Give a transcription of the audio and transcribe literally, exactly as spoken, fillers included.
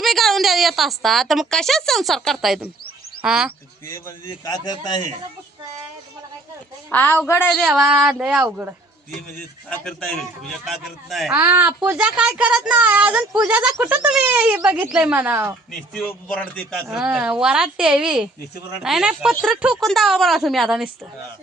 तुम्ही गाळून द्या येत असता तर मग कशाच संसार करताय तुम्ही? हा. ते म्हणजे का करताय? अवघड आहे देवा, लय अवघड आहे. ती म्हणजे का करताय पूजा, का करत नाही? हा, पूजा काय करत नाही अजून. पूजाचा कुठं तुम्ही हे बघितलंय म्हणाव. नुसती बराडते, का करत हा, वरात ठेवी. नुसती बराडते. नाही नाही, पत्र ठोकून दावा म्हणा तुम्ही आता नुसतं. हा.